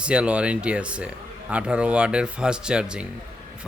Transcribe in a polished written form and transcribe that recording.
Warranty আছে, 18 ওয়াটের fast charging.